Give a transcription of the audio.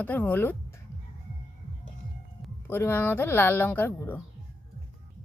মতো হলুদ, পরিমাণ মতো লাল লঙ্কার গুঁড়ো।